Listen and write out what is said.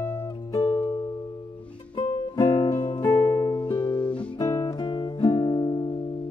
(no speech)